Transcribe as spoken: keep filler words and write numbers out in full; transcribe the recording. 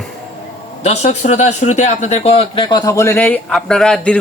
দর্শক শ্রোতা, শুরুতে আপনাদের কয়েকটা কথা বলে নেই। আপনারা দীর্ঘ